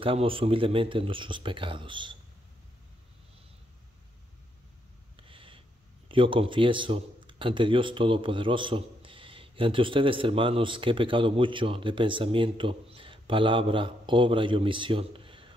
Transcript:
Reconozcamos humildemente nuestros pecados. Yo confieso ante Dios Todopoderoso y ante ustedes, hermanos, que he pecado mucho de pensamiento, palabra, obra y omisión.